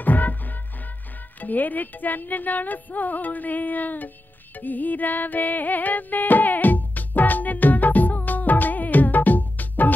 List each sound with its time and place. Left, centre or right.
0.0 s music: left